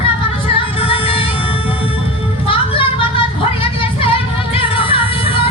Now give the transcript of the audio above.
মানুষের আন্দোলনে বাংলার বাতাস ভরিয়ে দিয়েছে যে মহাবিশ্ব।